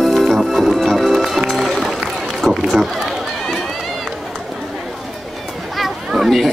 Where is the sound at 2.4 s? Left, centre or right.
Centre.